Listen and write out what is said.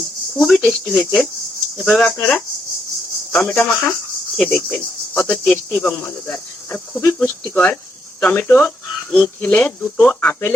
খুবই টেস্টি হয়েছে। এভাবে আপনারা টমেটো মাখা খেয়ে দেখবেন কত টেস্টি এবং মজাদার আর খুবই পুষ্টিকর। টমেটো খেলে দুটো আপেল।